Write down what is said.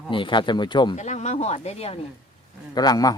นี่ครับท่านผู้ชม กำลังมาหอดได้เดียวนี่ กำลังมา